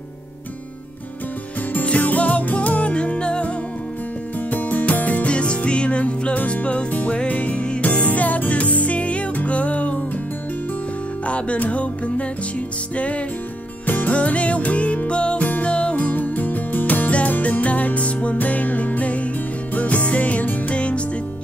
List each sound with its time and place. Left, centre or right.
1.7 s music: left
4.5 s music: left
11.2 s music: left